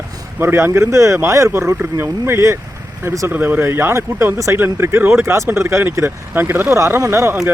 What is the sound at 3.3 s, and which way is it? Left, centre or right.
Speech, right.